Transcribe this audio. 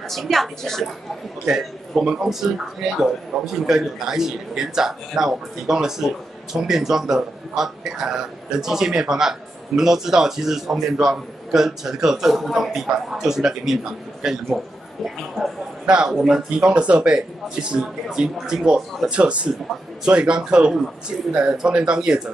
新亮点是什么？ OK，我们公司今天有荣幸跟友达一起联展，那我们提供的是充电桩的人机界面方案。我们都知道，其实充电桩跟乘客最互动的地方就是那个面板跟萤幕。那我们提供的设备其实已经经过的测试，所以让客户充电桩业者。